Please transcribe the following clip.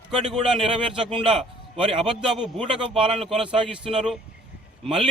ఒక్కటి కూడా నెరవేర్చకుండా వారి అబద్ధపు బూటక పాలన కొనసాగిస్తున్నారు. మళ్ళీ.